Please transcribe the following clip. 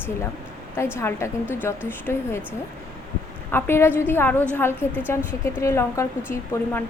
ছিলাম, তাই ঝালটা কিন্তু যথেষ্টই হয়েছে। আপনারা যদি আরও ঝাল খেতে চান সেক্ষেত্রে লঙ্কার কুচির পরিমাণটা।